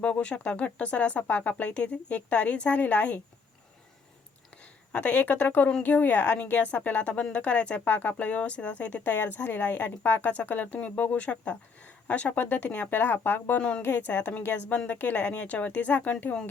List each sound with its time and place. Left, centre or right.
0.0 s a woman's voice: centre
4.6 s a woman's voice: left
13.6 s a woman's voice: centre